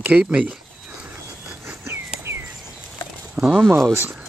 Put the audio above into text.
Keep me. Almost.